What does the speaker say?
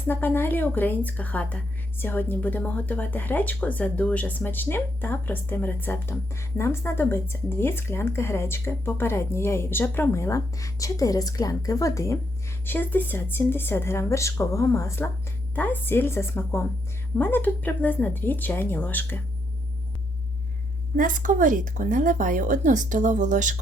На каналі Українська хата. Сьогодні будемо готувати гречку за дуже смачним та простим рецептом. Нам знадобиться 2 склянки гречки, попередньо я її вже промила, 4 склянки води, 60-70 г вершкового масла та сіль за смаком. У мене тут приблизно 2 чайні ложки. На сковорідку наливаю 1 столову ложку.